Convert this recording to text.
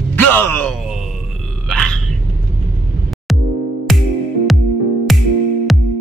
Go!